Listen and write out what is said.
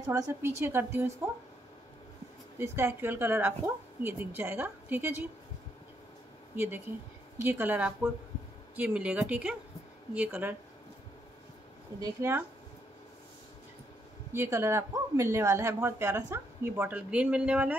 थोड़ा सा पीछे करती हूँ इसको, तो इसका एक्चुअल कलर आपको ये दिख जाएगा, ठीक है जी। ये देखें, ये कलर आपको ये मिलेगा, ठीक है। ये कलर ये देख लें आप, ये कलर आपको मिलने वाला है, बहुत प्यारा सा ये बॉटल ग्रीन मिलने वाला है।